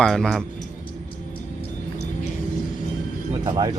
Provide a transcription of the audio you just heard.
แม่นบ่ครับ มาถวายด